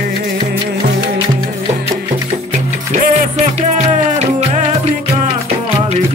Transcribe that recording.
Eu só quero é brincar com alegria.